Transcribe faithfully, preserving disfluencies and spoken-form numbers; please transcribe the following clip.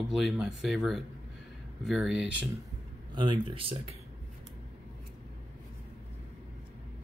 Probably my favorite variation. I think they're sick.